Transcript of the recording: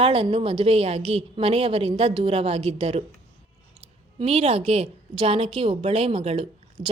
ಮದುವೆಯಾಗಿ ಮನೆಯವರಿಂದ ದೂರವಾಗಿದ್ದರು. ಮೀರಾಗೆ ಜಾನಕಿ ಒಬ್ಬಳೇ ಮಗಳು.